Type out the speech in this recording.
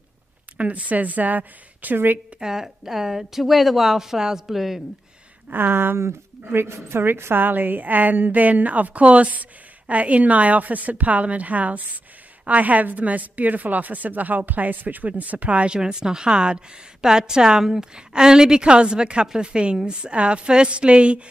And it says, to Rick, to where the wildflowers bloom, for Rick Farley. And then, of course, in my office at Parliament House, I have the most beautiful office of the whole place, which wouldn't surprise you, and it's not hard, but only because of a couple of things. Firstly,